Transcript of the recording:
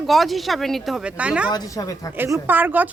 গজ হিসাবে নিতে হবে, তাই না? গজ হিসাবে থাকছে। এগুলো পার গজ।